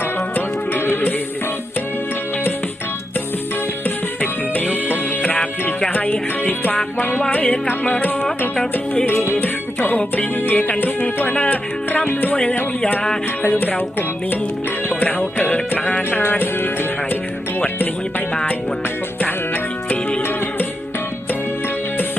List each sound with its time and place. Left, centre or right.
0.3 s music: left
3.8 s music: left
12.0 s music: left
13.4 s music: left
15.4 s music: left
16.2 s music: left